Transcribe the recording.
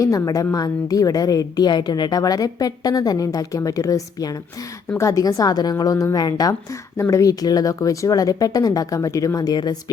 നമ്മുടെ മന്തി ഇവിടെ റെഡി ആയിട്ടുണ്ട് കേട്ടോ. വളരെ പെട്ടെന്ന് തന്നെ ഉണ്ടാക്കാൻ പറ്റിയൊരു റെസിപ്പിയാണ്. നമുക്ക് അധികം സാധനങ്ങളൊന്നും വേണ്ട, നമ്മുടെ വീട്ടിലുള്ളതൊക്കെ വെച്ച് വളരെ പെട്ടെന്ന് ഉണ്ടാക്കാൻ പറ്റിയൊരു മന്തിയുടെ റെസിപ്പി.